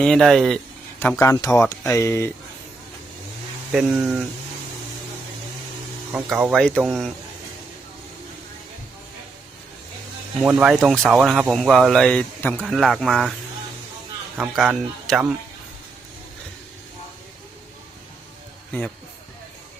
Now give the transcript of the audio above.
นี้ได้ทำการถอดไอ เป็น ของเก่าไว้ตรง ม้วนไว้ตรงเสานะครับ ผมก็เลยทำการลากมา ทำการจ้ำ นี่ครับ